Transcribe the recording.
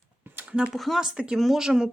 На пухнастиків можемо.